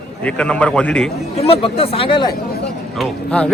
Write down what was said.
एक number quality. किंमत फक्त सांगायला आहे. हो. हा.